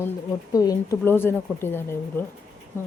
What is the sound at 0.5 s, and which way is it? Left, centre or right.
Speech, centre.